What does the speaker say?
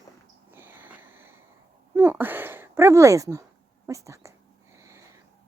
Ну, приблизно. Ось так.